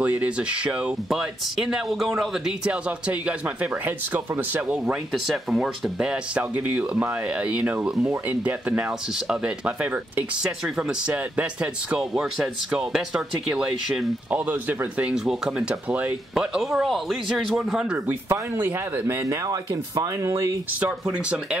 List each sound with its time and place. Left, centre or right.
0.0 s speech: centre
2.6 s speech: centre
4.8 s speech: centre
15.1 s speech: centre
16.3 s speech: centre
18.3 s speech: right
21.1 s speech: centre